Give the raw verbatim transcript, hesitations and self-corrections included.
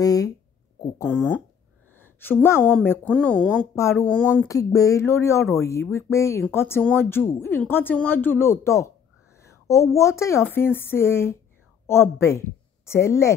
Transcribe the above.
Pé kò kàn wọ́n. Ṣùgbọ́n àwọn mẹ̀kúnnù wọ́n ń pariwo, wọ́n ń kígbe lórí ọ̀rọ̀ yìí wípé nǹkan tí wọ́n jù, nǹkan tí wọ́n jù lóòótọ́. Owó téèyàn fi ń se ọbẹ̀ tẹ́lẹ̀.